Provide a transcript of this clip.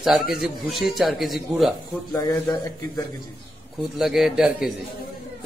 4 KG ভুসি, 4 KG গুঁড়া। খুদ লাগে 1 কেজি 1.5 কেজি। খুদ লাগে 1.5 কেজি।